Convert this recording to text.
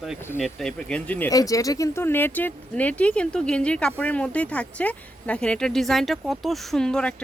একটু নেট টাইপের গেঞ্জি নেট। এই যে এটা কিন্তু নেটই কিন্তু গেঞ্জির কাপড়ের মধ্যেই থাকছে। দেখেন এটা ডিজাইনটা কত সুন্দর একটা।